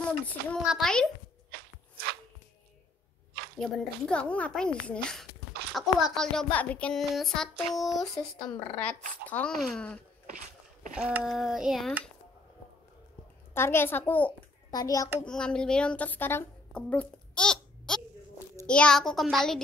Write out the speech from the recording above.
Mau di sini mau ngapain? Ya bener juga, aku ngapain di sini? Aku bakal coba bikin satu sistem redstone. Ya. Ntar guys, tadi aku mengambil minum terus sekarang kebelut. Iya, aku kembali di.